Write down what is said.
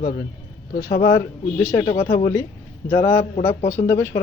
পারবেন। তো সবার উদ্দেশ্যে একটা কথা বলি, যারা প্রোডাক্ট পছন্দ হবে।